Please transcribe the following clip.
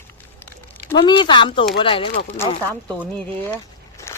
บ่มีสามตัวบ่ได้เลยบอกคุณแม่ เอาสามตัวนี่เด้